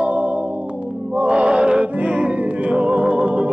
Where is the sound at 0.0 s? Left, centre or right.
Right.